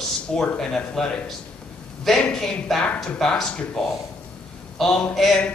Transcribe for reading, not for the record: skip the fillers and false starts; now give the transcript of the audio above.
Sport and athletics, then came back to basketball. And